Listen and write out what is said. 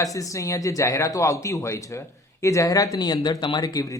ક્લાસીસની અહીંયા જે જાહેરાતો આવતી હોય છે, એ જાહેરાતની અંદર તમારે કેવી રીતે